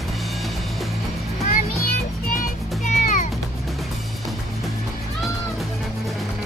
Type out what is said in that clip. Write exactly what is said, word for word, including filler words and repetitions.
Mommy and sister.